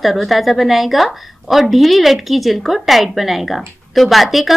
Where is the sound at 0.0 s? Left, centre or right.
Centre.